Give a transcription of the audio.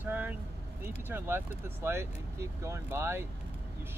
Then if you turn left at this light and keep going by, you